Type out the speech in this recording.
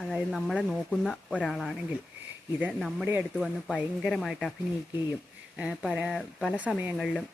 അതായത് നമ്മളെ നോക്കുന്ന ഒരാളാണെങ്കിൽ ഇത് നമ്മുടെ അടുത്ത് വന്ന് ഭയങ്കരമായിട്ട് അഭിനയിക്കുകയും പല പല സമയങ്ങളിലും.